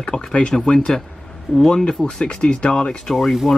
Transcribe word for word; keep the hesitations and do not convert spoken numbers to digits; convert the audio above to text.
Occupation of Winter. Wonderful sixties Dalek story, one.